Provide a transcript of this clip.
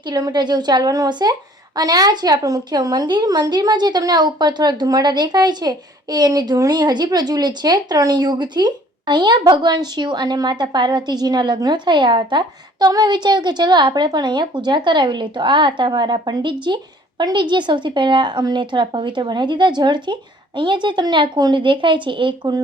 Kilometre જેવું ચાલવાનું હશે. અને આ છે આપણું મુખ્ય મંદિર. મંદિરમાં જે તમને આ ઉપર થોડાક ધુમાડા દેખાય છે, એ એની ધૂણી હજી પ્રજ્વલિત છે 3 યુગથી. અહીંયા ભગવાન શિવ અને માતા પાર્વતીજીના લગ્ન થયા હતા. તો અમે વિચાર્યું કે ચલો, આપણે પણ અહીંયા પૂજા કરાવી લઈએ. તો આ હતા મારા પંડિતજી. પંડિતજીએ સૌથી પહેલાં અમને થોડા પવિત્ર બનાવી દીધા જળથી. અહીંયા જે તમને આ કુંડ દેખાય છે, એ કુંડ.